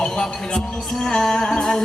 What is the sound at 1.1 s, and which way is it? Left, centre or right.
Music, centre.